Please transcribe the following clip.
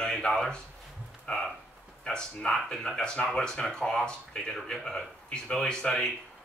Million. That's not what it's going to cost. They did a feasibility study.